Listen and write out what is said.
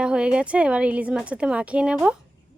হয়ে গেছে, এবার ইলিশ মাছাতে মাখিয়ে নেব।